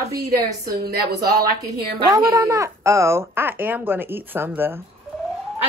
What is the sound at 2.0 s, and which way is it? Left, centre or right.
A woman's voice, centre.